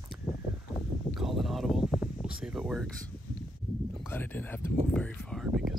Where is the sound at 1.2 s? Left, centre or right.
Centre.